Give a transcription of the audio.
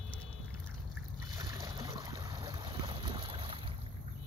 (no speech)